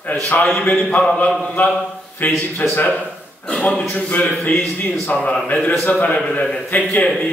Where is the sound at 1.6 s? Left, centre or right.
Left.